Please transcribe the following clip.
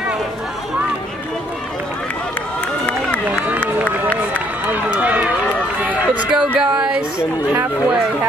Let's go, guys. Halfway.